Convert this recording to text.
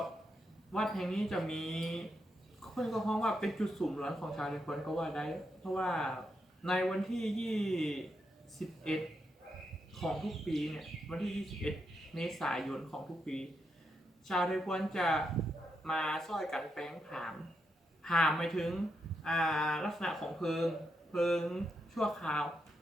วัดแห่งนี้จะมี เพิ่นก็ฮ้องว่าเป็นจุดศูนย์รวมของชาวไทยพวนก็ว่าได้ เพราะว่าในวันที่ 21 ของทุกปีเนี่ย วันที่ 21 เมษายนของทุกปี ชาวไทยพวนจะมาซ่อยกั๋นแป๋งผาม ผามหมายถึงลักษณะของเพิง เพิงชั่วคราว